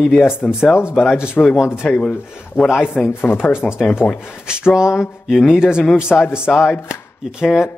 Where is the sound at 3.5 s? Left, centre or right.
Centre.